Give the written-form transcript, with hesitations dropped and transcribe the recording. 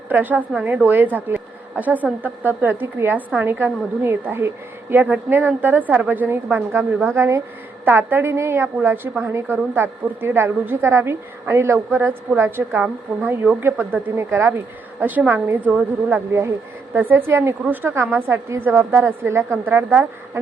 प्रशासनाने डोळे झाकले, अशा संतप्त प्रतिक्रिया स्थानिकांमधून येत आहे. या घटनेनंतर सार्वजनिक बांधकाम विभागाने तातडीने या पुलाची पाहणी करून तात्पुरती डागडुजी करावी आणि लवकरच पुलाचे काम पुन्हा योग्य पद्धतीने करावी, अशी मागणी जोर धरू लागली आहे. तसेच या निकृष्ट कामासाठी जबाबदार असलेल्या कंत्राटदार आणि